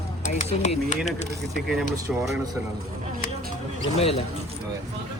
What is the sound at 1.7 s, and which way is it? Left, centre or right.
Speech, centre.